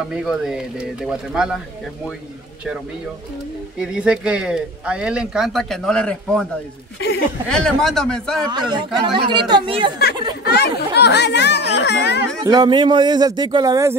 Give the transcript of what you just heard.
Amigo de Guatemala, que es muy chero mío, y dice que a él le encanta que no le responda, dice. Él le manda mensajes, pero le encanta que no le responda. Ay, ojalá, ojalá. Lo mismo dice el tico la vez.